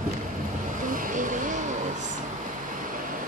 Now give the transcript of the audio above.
I think it is.